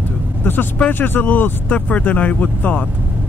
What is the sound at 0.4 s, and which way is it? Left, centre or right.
Speech, left.